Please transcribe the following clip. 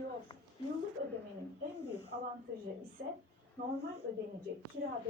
Yıllık ödemenin en büyük avantajı ise normal ödenecek kira.